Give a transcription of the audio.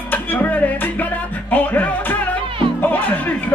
You ready? Think of that? Oh, you know, tell them. Watch this.